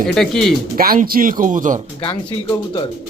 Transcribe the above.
এটা কি? গাংচিল কবুতর। গাংচিল কবুতর।